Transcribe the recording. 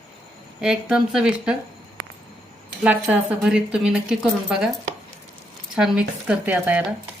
एकदम चविष्ट लागतं असं भरीत, तुम्ही नक्की करून बघा. छान मिक्स करते आता याला.